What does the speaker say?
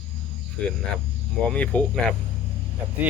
พื้นนะครับบ่มีผุนะครับ แบบที่